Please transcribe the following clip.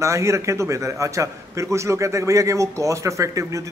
ना ही रखें तो बेहतर है। अच्छा, फिर कुछ लोग कहते हैं कि भैया कि वो कॉस्ट इफेक्टिव नहीं होती।